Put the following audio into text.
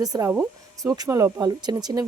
రావు. సూక్ష్మ లోపాలు, చిన్న చిన్న.